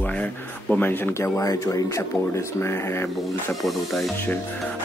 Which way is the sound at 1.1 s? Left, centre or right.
Left.